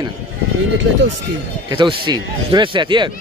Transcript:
كاينه 63. 63 دراسات ياك.